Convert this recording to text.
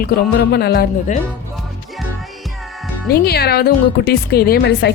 ரொம்ப ரொம்ப நல்லா இருந்தது. நீங்கள் யாராவது உங்கள் குட்டீஸ்க்கு இதே மாதிரி சைக்கிள்